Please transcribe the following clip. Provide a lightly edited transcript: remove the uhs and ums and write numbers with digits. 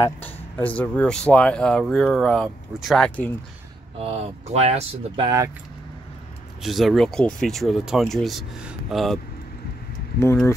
As the rear slide, rear retracting glass in the back, which is a real cool feature of the Tundras. Moonroof.